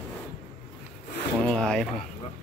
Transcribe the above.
ຂອງຫຼາຍ.